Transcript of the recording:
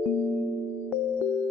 (no speech)